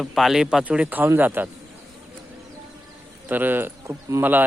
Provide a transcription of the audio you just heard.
पाले पाचोळे खाऊन जातात. तर खूप मला.